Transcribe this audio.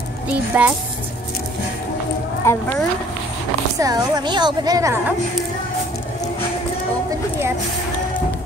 The best ever. So let me open it up. Open it up.